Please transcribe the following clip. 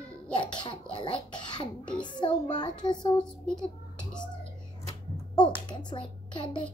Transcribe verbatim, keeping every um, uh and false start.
Yeah, candy. I like candy so much. It's so sweet and tasty. Oh, it's like candy.